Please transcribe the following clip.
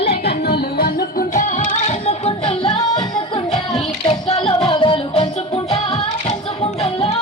కన్నులు అనుకుంటా అనుకుంటున్నా అనుకుంటా, నీ కష్టాల భాగాలు పంచుకుంటా పంచుకుంటున్నా.